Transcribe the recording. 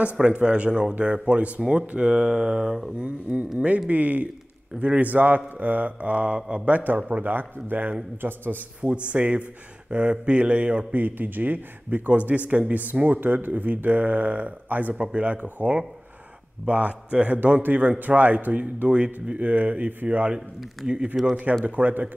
Transparent version of the PolySmooth maybe will result a better product than just a food safe PLA or PETG, because this can be smoothed with isopropyl alcohol. But don't even try to do it if you don't have the correct